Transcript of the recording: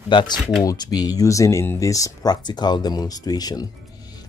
that we'll be using in this practical demonstration.